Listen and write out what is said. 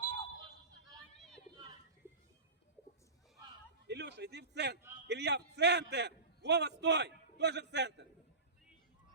Илюша, иди в центр. Илья, в центр! Вова, стой! Тоже в центр.